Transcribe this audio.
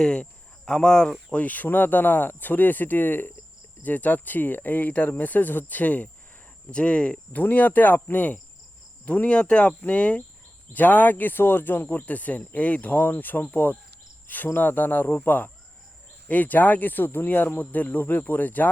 আমার ওই সোনা দানা ছড়িয়ে ছিটিয়ে যে চাচ্ছি, এইটার মেসেজ হচ্ছে যে দুনিয়াতে আপনি যা কিছু অর্জন করতেছেন, এই ধন সম্পদ, সোনা দানা, রূপা, এই যা কিছু দুনিয়ার মধ্যে লোভে পড়ে যা।